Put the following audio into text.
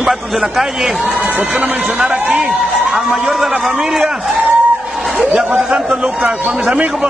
Vatos de la calle, ¿por qué no mencionar aquí al mayor de la familia, y a José Santos Lucas? Por mis amigos, por